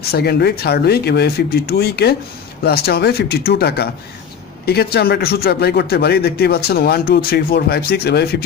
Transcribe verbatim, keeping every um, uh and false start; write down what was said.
Second week, third week, এভাবে fifty two উইকে লাস্টে হবে ফিফটি টু টাকা। এক্ষেত্রে আমরা একটা সূত্র অ্যাপ্লাই করতে পারি। দেখতেই পাচ্ছেন one two three four five six, এভাবে ফিফটি।